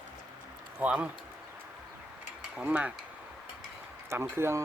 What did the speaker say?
หอม หอมมาก ตำเครื่อง